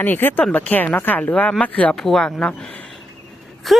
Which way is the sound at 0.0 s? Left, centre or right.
Left.